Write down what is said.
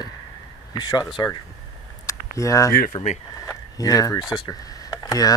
You shot the sergeant. Yeah. You did it for me. You did it for your sister. Yeah.